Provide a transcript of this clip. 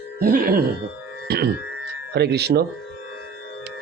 Hare Krishna.